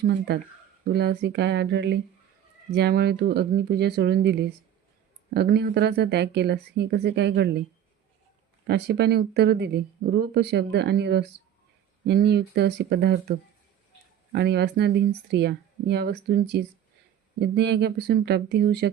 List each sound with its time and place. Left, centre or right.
0.0 s speech: right
8.6 s speech: right
14.3 s speech: right